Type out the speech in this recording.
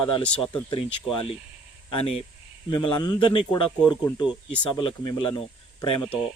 స్వతంత్రించుకోవాలి అని మిమ్మల్ని అందరినీ కూడా కోరుకుంటూ ఈ సభలకు మిమ్మలను ప్రేమతో.